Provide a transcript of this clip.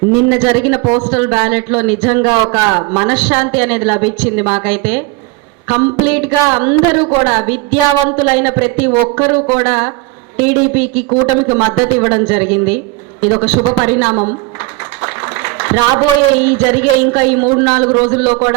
నిన్న జరిగిన పోస్టల్ బ్యాలెట్లో నిజంగా ఒక మనశ్శాంతి అనేది లభించింది మాకైతే. కంప్లీట్గా అందరూ కూడా విద్యావంతులైన ప్రతి ఒక్కరూ కూడా టీడీపీకి, కూటమికి మద్దతు ఇవ్వడం జరిగింది. ఇది ఒక శుభ పరిణామం. రాబోయే ఈ జరిగే ఇంకా ఈ 3-4 రోజుల్లో కూడా.